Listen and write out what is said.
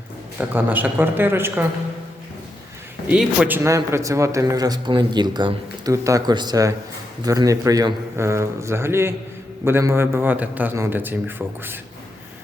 Така наша квартирочка. І починаємо працювати ми вже з понеділка. Тут також це дверний прийом взагалі будемо вибивати, та знову де цей мій фокус.